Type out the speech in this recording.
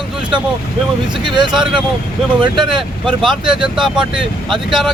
చూసినాము, మేము విసిగి వేసారినాము. మేము వెంటనే మరి భారతీయ జనతా పార్టీ అధికారం.